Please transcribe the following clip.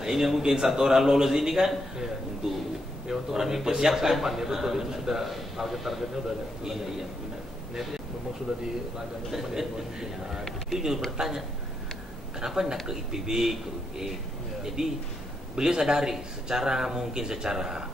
Ini mungkin satu orang lolos ini kan untuk orang dipersiapkan. Depan, ya betul, itu sudah target-targetnya udah ada. Iya, benar. Nah, itu memang sudah dirancang menjadi pemimpin. Nah, itu juga bertanya, kenapa tidak ke IPB, ke UI? Jadi beliau sadari secara mungkin secara